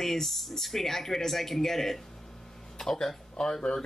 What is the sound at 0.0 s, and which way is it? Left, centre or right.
A man's voice, centre.